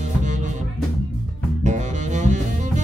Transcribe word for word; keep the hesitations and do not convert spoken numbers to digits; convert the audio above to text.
(no speech)